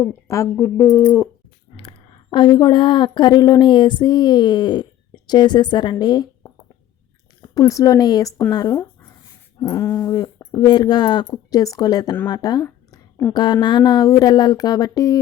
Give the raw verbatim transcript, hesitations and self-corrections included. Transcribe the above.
ఆ గుడ్డు అవి కూడా కర్రీలోనే వేసి చేసేసారండి. పులుసులోనే వేసుకున్నారు, వేరుగా కుక్ చేసుకోలేదన్నమాట. ఇంకా నాన్న ఊరు వెళ్ళాలి కాబట్టి.